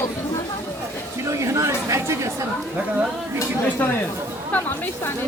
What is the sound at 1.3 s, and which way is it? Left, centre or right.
Speech, right.